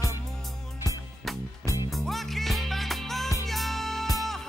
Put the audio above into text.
Moon, walking back from your.